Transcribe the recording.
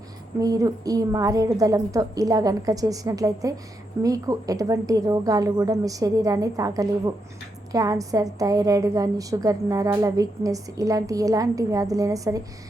మీరు ఈ మారేడు దళంతో ఇలా గనక చేసినట్లయితే మీకు ఎటువంటి రోగాలు కూడా మీ శరీరాన్ని తాకలేవు. క్యాన్సర్, థైరాయిడ్ కానీ, షుగర్, నరాల వీక్నెస్ ఇలాంటి ఎలాంటి వ్యాధులైనా సరే.